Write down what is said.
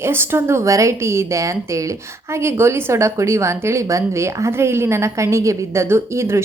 ಎಷ್ಟೊಂದು ವೆರೈಟಿ ಇದೆ ಅಂತೇಳಿ. ಹಾಗೆ ಗೋಲಿ ಸೋಡಾ ಕುಡಿಯುವ ಅಂತೇಳಿ ಬಂದ್ವಿ. ಆದರೆ ಇಲ್ಲಿ ನನ್ನ ಕಣ್ಣಿಗೆ ಬಿದ್ದದ್ದು ಈ ದೃಶ್ಯ.